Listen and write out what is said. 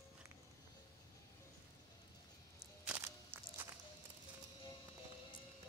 (no speech)